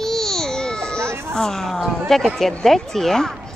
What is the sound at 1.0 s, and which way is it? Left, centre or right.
Baby cry, right.